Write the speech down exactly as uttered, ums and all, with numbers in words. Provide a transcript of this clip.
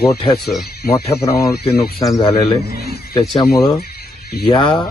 गोठ्याचं मोठ्या प्रमाणावरती नुकसान झालेलं आहे. त्याच्यामुळं या.